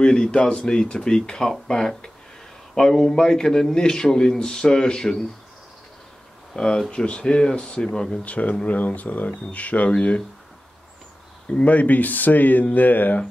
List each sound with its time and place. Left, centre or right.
0.0 s a man's voice: centre
6.5 s speech: centre
8.2 s speech: left
11.4 s speech: left
11.7 s speech: left